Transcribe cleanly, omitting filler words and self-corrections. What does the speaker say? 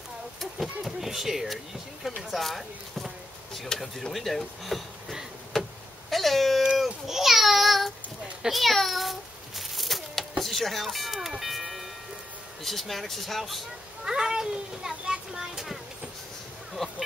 You share. You can come inside. She gonna come to the window. Hello. Hello. Hello. Is this your house? Is this Maddox's house? No, that's my house.